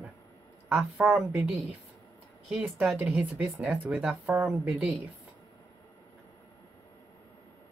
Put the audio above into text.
A firm belief. He started his business with a firm belief.